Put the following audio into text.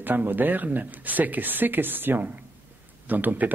Temps modernes, c'est que ces questions dont on peut